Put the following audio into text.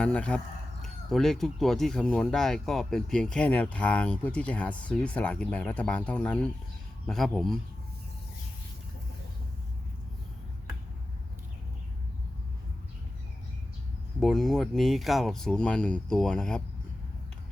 นั้นนะครับ ตัวเลขทุกตัวที่คำนวณได้ก็เป็นเพียงแค่แนวทางเพื่อที่จะหาซื้อสลากกินแบ่งรัฐบาลเท่านั้น นะครับผม บนงวดนี้ 9 กับ 0 มา 1 ตัวนะครับ